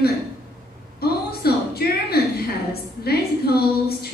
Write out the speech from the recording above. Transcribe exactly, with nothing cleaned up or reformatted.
Also, German has lexical.